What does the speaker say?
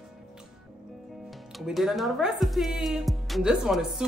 We did another recipe. And this one is super.